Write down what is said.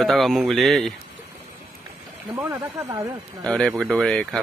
တၢ်ဂီၤမူဝံၤလံ, အဝဲဒၣ်ပကဒိဝဲခါ.